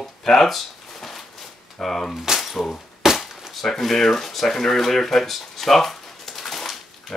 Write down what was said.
pads. So secondary layer type stuff.